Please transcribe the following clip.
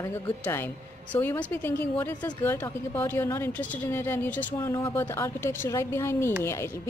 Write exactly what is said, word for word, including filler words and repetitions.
Having a good time. So you must be thinking, what is this girl talking about? You're not interested in it and you just want to know about the architecture right behind me. It'll be